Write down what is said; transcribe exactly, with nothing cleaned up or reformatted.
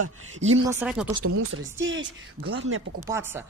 Им насрать на то, что мусор здесь. Главное покупаться.